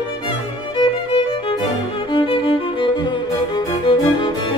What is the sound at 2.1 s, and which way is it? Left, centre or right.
Music, left.